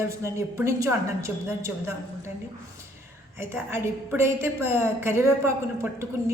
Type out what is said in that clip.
నన్ను ఎప్పటి నుంచో అంటున్నాను, చెబుదాం చెబుదాం అనుకుంటాను. అయితే ఆడు ఎప్పుడైతే కరివేపాకుని పట్టుకుని.